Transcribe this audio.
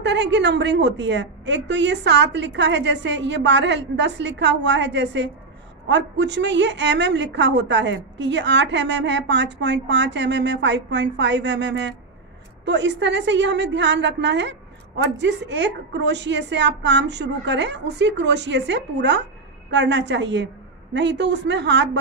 तरह की नंबरिंग होती है। एक तो ये 7 लिखा है जैसे, ये 12 10 लिखा हुआ है जैसे, और कुछ में ये mm लिखा होता है कि ये 8 mm है, 5.5 mm है, 5.5 mm है। तो इस तरह से ये हमें ध्यान रखना है। और जिस एक क्रोशिए से आप काम शुरू करें उसी क्रोशिए से पूरा करना चाहिए, नहीं तो उसमें हाथ।